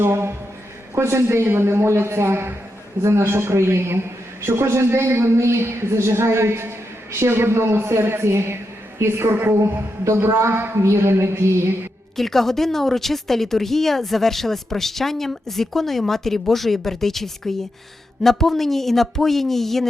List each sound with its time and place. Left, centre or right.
0.0 s a woman's voice: right
10.0 s a woman's voice: right
12.1 s a woman's voice: centre